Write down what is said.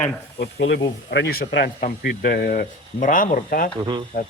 От коли був раніше тренд там під мрамор, та,